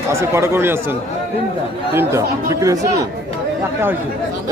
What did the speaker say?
আজকে কটা করে নিয়ে আসছেন? তিনটা। বিক্রি হয়েছে কি? একটা হয়েছে।